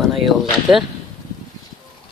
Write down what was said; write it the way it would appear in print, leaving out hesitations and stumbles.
Bana yolladı.